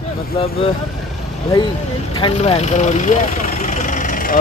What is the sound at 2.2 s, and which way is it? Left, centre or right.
Speech, left.